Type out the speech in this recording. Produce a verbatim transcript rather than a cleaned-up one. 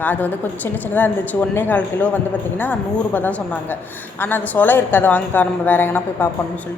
அது வந்து கொஞ்சம் சின்ன சின்னதாக இருந்துச்சு. ஒன்றே கால் கிலோ வந்து பார்த்திங்கன்னா நூறுரூபா தான் சொன்னாங்க. ஆனால் அது சொலை இருக்காது, வாங்கக்கா நம்ம வேறு எங்கேனா போய் பார்ப்போம்னு சொல்லிட்டு.